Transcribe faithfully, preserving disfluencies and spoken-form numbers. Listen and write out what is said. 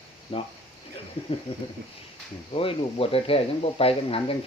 เนาะ โอ้ยลูกบวชแท้ๆยังบ่ไปจังหันจัง